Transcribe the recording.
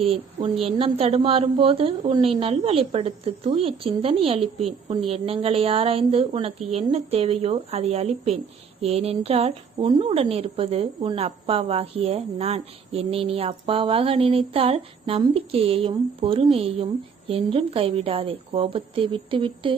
உன் எண்ணம் தடுமாறும் போது உன்னை நல்வழிப்படுத்த தூய சிந்தனை அளிப்பேன். உன் எண்ணங்களை ஆராய்ந்து உனக்கு என்ன தேவையோ அதை அளிப்பேன். ஏனென்றால் உன்னுடன் இருப்பது உன் அப்பாவாகிய நான். என்னை நீ அப்பாவாக நினைத்தால் நம்பிக்கையையும் பொறுமையையும் என்றும் கைவிடாதே. கோபத்தை விட்டுவிட்டு.